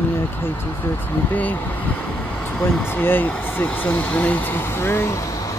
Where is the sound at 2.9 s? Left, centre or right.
Left.